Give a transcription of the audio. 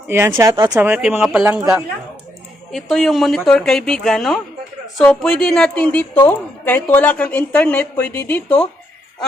Ayan, shout out sa mga palangga. Ito yung monitor, kaibigan, no? So, pwede natin dito, kahit wala kang internet, pwede dito.